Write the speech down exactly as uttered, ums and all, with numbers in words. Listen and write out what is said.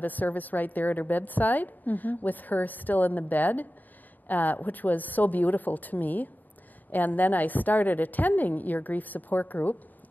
A service right there at her bedside Mm-hmm. with her still in the bed, uh, which was so beautiful to me. And then I started attending your grief support group.